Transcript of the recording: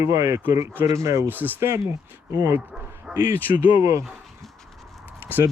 Кореневу систему, от, і чудово себе.